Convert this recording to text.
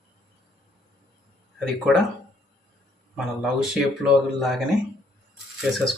అది కూడా మన లవ్ షేప్లో లాగానే చేసేసుకో.